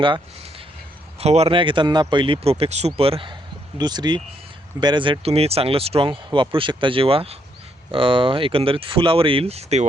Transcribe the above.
फवारण्या घेताना पहिली प्रोपेक्स सुपर, दुसरी बॅरेझेट तुम्ही चांगलं स्ट्रॉंग वापरू शकता जेव्हा एकंदरीत फुलावर येईल तेव्हा.